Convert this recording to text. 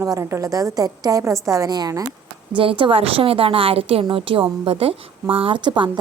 പറഞ്ഞിട്ടുള്ളത്. അത് തെറ്റായ പ്രസ്താവനയാണ്. ജനിച്ച വർഷം ഏതാണ്? 1809 മാർച്ച് 12.